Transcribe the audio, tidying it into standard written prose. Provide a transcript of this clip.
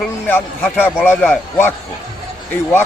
ভাষায় বলা যায় ওয়াকফ। এই।